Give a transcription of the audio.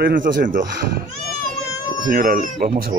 Es nuestro centro. Señora, vamos a